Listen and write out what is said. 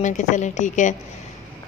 मैंने कहा चलें ठीक है।